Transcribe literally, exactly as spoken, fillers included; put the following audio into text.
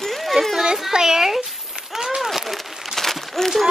This one is Claire's.